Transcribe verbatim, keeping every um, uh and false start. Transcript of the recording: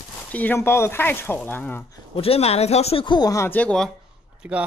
这医生包的太丑了啊！我直接买了一条睡裤哈，结果这个。